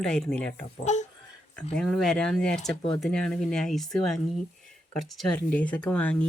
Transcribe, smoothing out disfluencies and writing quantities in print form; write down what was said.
ഉണ്ടായിരുന്നില്ല കേട്ടോ. അപ്പോൾ ഞങ്ങൾ വരാമെന്ന് വിചാരിച്ചപ്പോൾ അതിനാണ് പിന്നെ ഐസ് വാങ്ങി, കുറച്ച് ചൊരണ്ടി ഐസൊക്കെ വാങ്ങി.